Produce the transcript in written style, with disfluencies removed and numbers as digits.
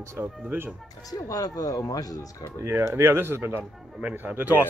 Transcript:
Of the Vision. I've seen a lot of homages to this cover. Yeah, and yeah, this has been done many times. It's